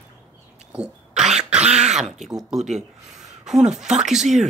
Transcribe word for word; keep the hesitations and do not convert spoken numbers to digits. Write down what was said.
Cú khá khá mà chỉ cú cứ thì who the fuck is here?